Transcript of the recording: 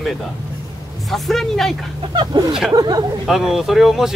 メーター。さすがにないか。いや、それをもし。